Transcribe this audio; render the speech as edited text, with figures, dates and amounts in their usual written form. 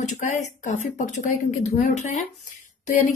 हो चुका है, काफी पक चुका है क्योंकि धुएं उठ रहे हैं, तो यानी।